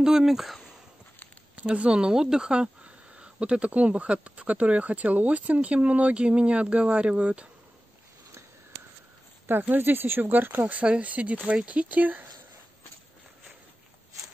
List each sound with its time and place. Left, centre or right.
0.0 s speech: centre
1.6 s speech: right
9.5 s speech: right